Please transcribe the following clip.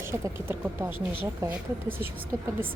Ще такі трикотажні жакети 1150.